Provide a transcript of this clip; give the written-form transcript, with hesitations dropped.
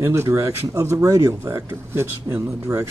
In the direction of the radial vector. It's in the direction